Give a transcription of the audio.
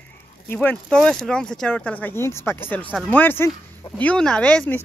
Y bueno, todo eso lo vamos a echar ahorita a las gallinitas para que se los almuercen de una vez, mis.